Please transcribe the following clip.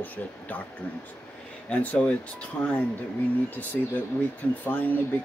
Bullshit doctrines. And so it's time that we need to see that we can finally be.